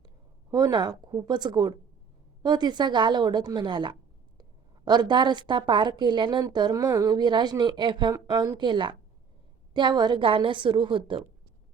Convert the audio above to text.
हो ना, खूपच गोड. तो तिचा गाल ओढत म्हणाला. अर्धा रस्ता पार केल्यानंतर मग विराजने FM on केला. त्यावर गाणं सुरू होतं.